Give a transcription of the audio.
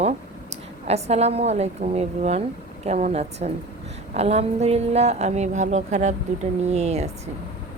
আসসালামু আলাইকুম এভরিওয়ান, কেমন আছেন? আলহামদুলিল্লাহ, আমি ভালো খারাপ দুটো নিয়েই আছি।